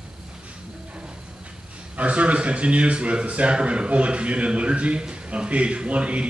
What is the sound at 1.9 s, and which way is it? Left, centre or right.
A man's voice, right.